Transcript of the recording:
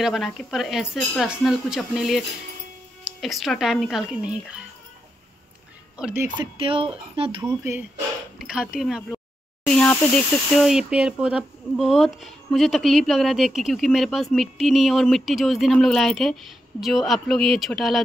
बना के, पर ऐसे पर्सनल कुछ अपने लिए एक्स्ट्रा टाइम निकाल के नहीं खाया। और देख सकते हो इतना धूप है, दिखाती हूँ मैं आप लोग। तो यहाँ पे देख सकते हो ये पेड़ पौधा बहुत मुझे तकलीफ़ लग रहा है देख के, क्योंकि मेरे पास मिट्टी नहीं है। और मिट्टी जो उस दिन हम लोग लाए थे, जो आप लोग ये छोटा वाला।